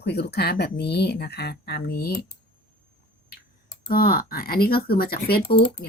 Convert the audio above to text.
คุยกับลูกค้าแบบนี้นะคะ ตามนี้ ก็อันนี้ก็คือมาจาก Facebook.